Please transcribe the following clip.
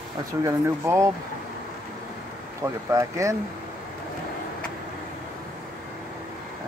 All right, so we got a new bulb. Plug it back in.